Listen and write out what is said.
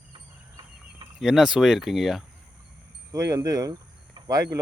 என்ன சுவை இருக்குங்கய்யா? சுவை வந்து வாய்க்குள்ள.